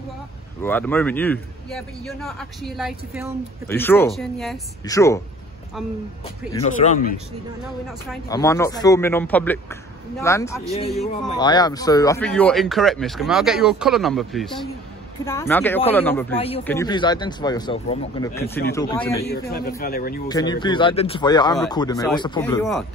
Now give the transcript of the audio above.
What? Well, at the moment, you. Yeah, but you're not actually allowed to film the police station, yes. You sure? I'm pretty sure. You're not surrounding me? Actually, no, we're not surrounding you. Am I not filming on public land? Actually, yeah, you are, I am, so I think you're incorrect, miss. Can I get your collar number, please? Could I ask May I get your collar number, please? Can you please identify yourself, or I'm not going to continue talking to me. You're a clever fella and you also Can you please identify? Yeah, I'm recording, mate. What's the problem? Yeah, you are.